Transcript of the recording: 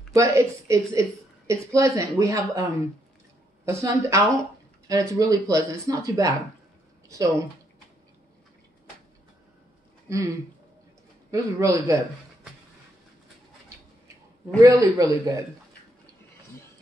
But it's pleasant. We have the sun's out and it's really pleasant. It's not too bad. So, this is really good. Really, really good.